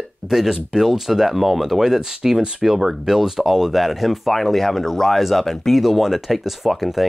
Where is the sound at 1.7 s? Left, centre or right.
Centre.